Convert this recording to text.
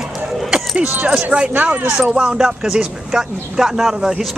He's just right now just so wound up because he's gotten out of the, he's